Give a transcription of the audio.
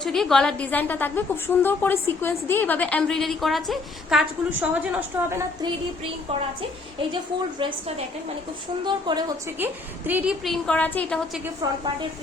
গিয়ে গলার ডিজাইনটা থাকবে খুব সুন্দর করে সিকোয়েন্স দিয়ে এভাবে এমব্রয়ডারি করা আছে। কাজগুলো সহজে নষ্ট হবে না, 3D print করা আছে। এই যে ফুল ড্রেসটা দেখেন, মানে খুব সুন্দর করে হচ্ছে গিয়ে 3D print করা আছে। এটা হচ্ছে গিয়ে ফ্রন্ট পার্টের।